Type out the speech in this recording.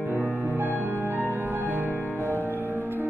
(no speech)